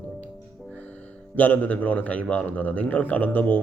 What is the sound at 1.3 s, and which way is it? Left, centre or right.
A man's voice, left.